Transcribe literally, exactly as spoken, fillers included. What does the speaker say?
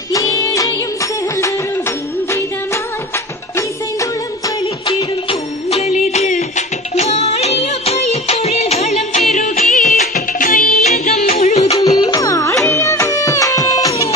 ஏழையும் செல்வரும் இவ்விதமாய் இசைந்துளம் களித்திடும் பொங்கலிது. வாழிய பயிர் தொழில் வளம் பெருகி வையகம் முழுதும் வாழியவே.